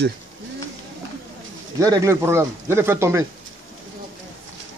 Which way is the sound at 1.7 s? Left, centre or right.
Centre.